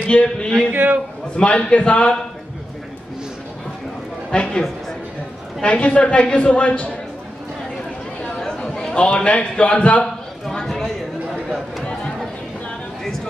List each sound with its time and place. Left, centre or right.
0.0 s a man's voice: left
0.6 s a man's voice: right
1.3 s a man's voice: left
4.3 s a man's voice: left
5.7 s a woman's voice: left
8.2 s a sound: centre